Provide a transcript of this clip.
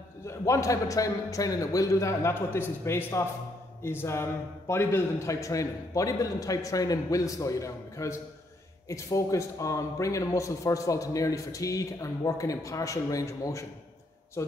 One type of training that will do that, and that's what this is based off, is bodybuilding type training. Bodybuilding type training will slow you down because it's focused on bringing a muscle first of all to nearly fatigue and working in partial range of motion. So